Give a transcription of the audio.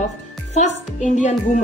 First Indian woman.